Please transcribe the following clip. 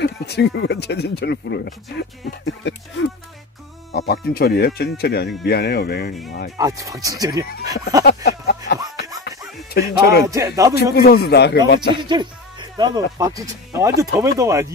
친구가 최진철 프로야. 아, 박진철이에요? 최진철이 아니고 미안해요, 맹형님. 아, 박진철이야. 최진철은 나도 축구 선수다. 그 맞다. 최진철. 나도 박진철. 완전 덤앤더머.